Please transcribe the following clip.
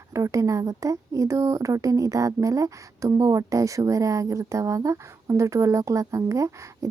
Routine ಆಗುತ್ತೆ. ಇದು routine. ಇದಾದಮೇಲೆ ತುಂಬ ಹೊಟ್ಟೆ ಹಸಿವು ಬೇರೆ ಆಗಿರುತ್ತೆ. ಅವಾಗ ಒಂದು 12 ಓ ಕ್ಲಾಕ್ ಹಂಗೆ.